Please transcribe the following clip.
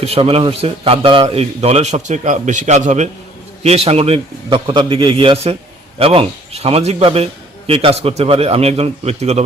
সম্মেলন হচ্ছে, কার দ্বারা এই দলের সবচেয়ে বেশি কাজ হবে, কে সাংগঠনিক দক্ষতার দিকে এগিয়ে আছে এবং সামাজিকভাবে কে কাজ করতে পারে। আমি একজন ব্যক্তিগত।